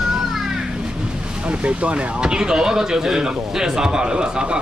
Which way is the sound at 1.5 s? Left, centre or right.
Right.